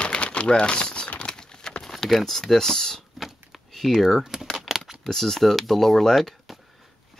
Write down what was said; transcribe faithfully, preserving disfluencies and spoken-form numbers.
rest against this here. This is the, the lower leg.